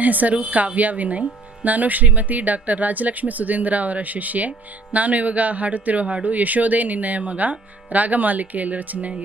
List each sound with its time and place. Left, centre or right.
0.0 s speech: right